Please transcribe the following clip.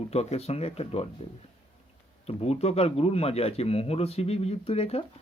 ভূত্বকের সঙ্গে একটা ডট দেবে। তো ভূত্বক আর গুরুর মাঝে আছে মোহরশ্মি বিযুক্ত রেখা।